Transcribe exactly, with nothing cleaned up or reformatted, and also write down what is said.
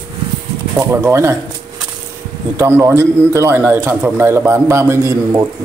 Hoặc là gói này. Thì trong đó những cái loại này, sản phẩm này là bán ba mươi nghìn một.